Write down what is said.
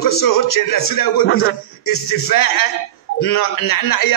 Ka soo horjeednaa sidaa ugood istifaaca nacnac.